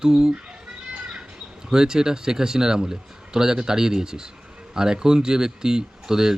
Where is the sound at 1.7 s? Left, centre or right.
Centre.